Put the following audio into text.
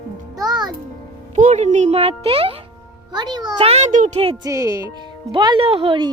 দোল। পূর্ণিমাতে চাঁদ উঠেছে, বলো হরি।